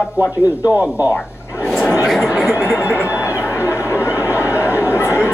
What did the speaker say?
Watching his dog bark.